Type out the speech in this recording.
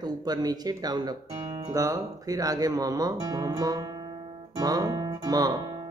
तो ऊपर नीचे डाउन अप ग, फिर आगे म म म म म म।